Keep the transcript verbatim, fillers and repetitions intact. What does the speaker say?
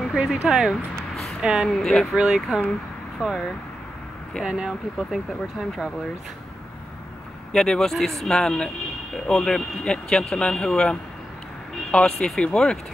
Crazy times, and Yeah. we've really come far. Yeah. And now people think that we're time travelers. Yeah, there was this man, older gentleman, who um, asked if he worked.